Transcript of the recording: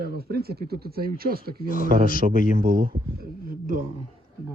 В принципі, тут цей участок, він. Хорошо би їм було. Да.